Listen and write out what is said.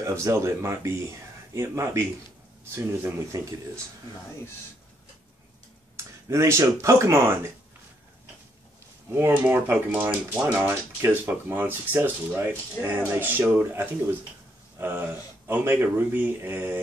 Of Zelda, it might be sooner than we think it is. Nice. Then they showed Pokemon. More and more Pokemon. Why not? Because Pokemon's successful, right? Yeah. And they showed, I think it was Omega Ruby.